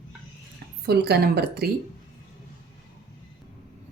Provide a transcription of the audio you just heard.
Phulka number 3.